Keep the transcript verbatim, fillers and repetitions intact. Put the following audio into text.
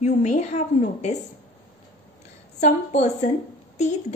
You may have noticed some person teeth.